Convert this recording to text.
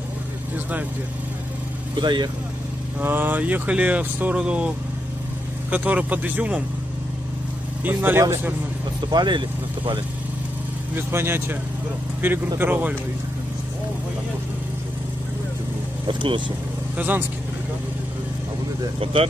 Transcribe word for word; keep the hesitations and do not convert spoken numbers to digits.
Не знаю где. Куда ехали? А, ехали в сторону, которая под Изюмом. И налево свернули. Отступали или наступали? Без понятия. Перегруппировали. Откуда сам? Казанский. Татар?